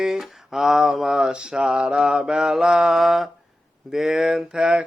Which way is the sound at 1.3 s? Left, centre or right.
Centre.